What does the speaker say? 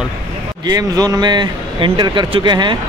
Game zone में enter कर चुके हैं।